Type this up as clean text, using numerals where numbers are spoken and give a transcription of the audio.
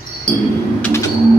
(no speech)